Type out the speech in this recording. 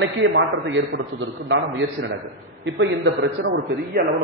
அன்னைக்கே மாற்றத்தை ஏற்படுத்துவதற்கு உண்டான முயற்சி நடக்குது. இப்ப இந்த பிரச்சனை ஒரு பெரிய அளவில்.